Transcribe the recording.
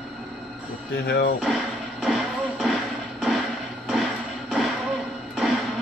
What the hell?